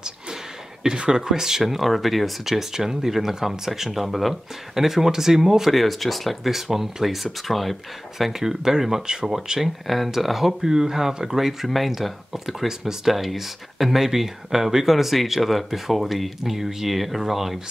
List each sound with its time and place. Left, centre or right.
1.1 s speech: right; by 2.3 s centre
2.7 s speech: centre
4.0 s speech: centre
4.7 s speech: centre
5.7 s speech: centre
6.5 s speech: centre
7.4 s speech: centre
8.3 s speech: centre
9.0 s speech: right
9.3 s speech: centre
9.8 s speech: centre
10.6 s speech: centre
11.3 s speech: centre